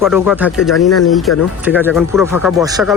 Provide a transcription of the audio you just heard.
নৌকা থাকে, জানি না নেই কেন, ঠিক আছে। এখন পুরো ফাঁকা, বর্ষাকাল।